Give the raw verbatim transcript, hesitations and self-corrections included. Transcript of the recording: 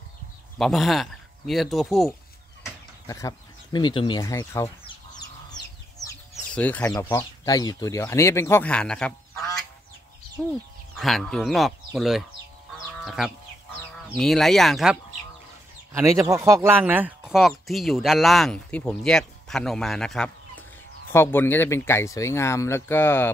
บาม่ามีแต่ตัวผู้ นะครับไม่มีตัวเมียให้เขา ซื้อไข่มาเพาะได้อยู่ตัวเดียวอันนี้เป็นคอกห่านนะครับ ห่านอยู่ข้างนอกหมดเลย นะครับ มีหลายอย่างครับ อันนี้เฉพาะคอกล่างนะคอกที่อยู่ด้านล่างที่ผมแยกพันธุ์ออกมานะครับ คอกบนก็จะเป็นไก่สวยงามแล้วก็